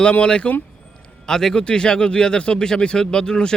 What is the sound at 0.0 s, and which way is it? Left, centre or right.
Speech, left.